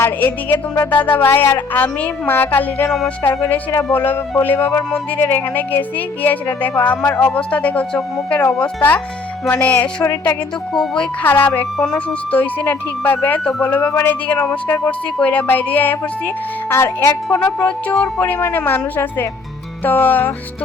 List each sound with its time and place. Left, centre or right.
0.0 s a woman's voice: left
10.0 s speech: left
11.8 s a woman's voice: centre
16.6 s speech: left
17.3 s a woman's voice: left